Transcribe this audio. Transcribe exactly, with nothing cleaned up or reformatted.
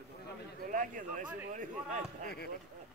Νικολάκη εδώ, εσύ μωρή.